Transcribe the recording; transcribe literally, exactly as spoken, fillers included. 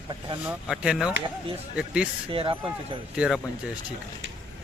अठ्ठ्याण्णव अठ्ठ्याण्णव एकतीस एकतीस तेरा पंचेचाळीस. तेरा पंचेचाळीस. ठीक आहे.